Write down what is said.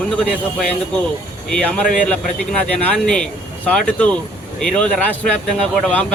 ముందుకు తీసుకుపోయేందుకు ఈ అమరవీరుల ప్రతిజ్ఞా దినాన్ని చాటుతూ ఈరోజు రాష్ట్ర వ్యాప్తంగా కూడా.